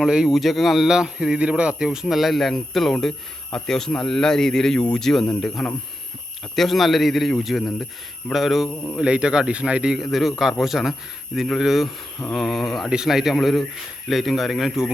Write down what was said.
നമ്മൾ UG ഒക്കെ നല്ല രീതിയിൽ ഇവിടെ അത്യാവശ്യം നല്ല ലെങ്ത് ഉള്ളതുകൊണ്ട് അത്യാവശ്യം നല്ല രീതിയിൽ UG വന്നിട്ടുണ്ട്. കാരണം അത്യാവശ്യം നല്ല രീതിയിൽ UG വന്നിട്ടുണ്ട്. ഇവിടെ ഒരു ലൈറ്റൊക്കെ അഡീഷണൽ ആയിട്ട്, ഇതൊരു കാർ പോസ്റ്റാണ്. ഇതിന്റെ ഉള്ളിൽ അഡീഷണൽ ആയിട്ട് നമ്മളൊരു ലൈറ്റും കാര്യങ്ങളും ട്യൂബും.